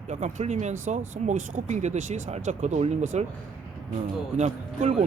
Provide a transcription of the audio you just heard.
약간 풀리면서 손목이 scooping 되듯이 살짝 걷어 올린 것을 그냥 끌고.